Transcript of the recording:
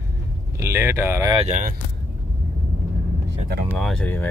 Late आ रहा है आज, शायद रमज़ान शरीफ है।